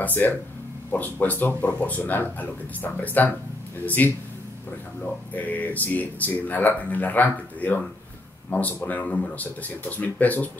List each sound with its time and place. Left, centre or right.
0.0 s speech: left
5.3 s speech: centre